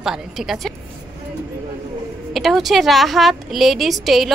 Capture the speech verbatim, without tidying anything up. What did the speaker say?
পারেন, ঠিক আছে। এটা হচ্ছে রাহাত লেডিস টেইলর।